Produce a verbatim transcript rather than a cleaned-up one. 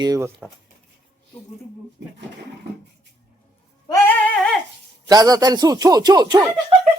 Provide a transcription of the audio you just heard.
এই অবস্থা। যা যা, তাহলে ছু ছু ছু ছু।